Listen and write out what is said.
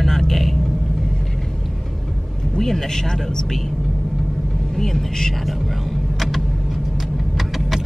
Not gay. We in the shadows, B. We in the shadow realm.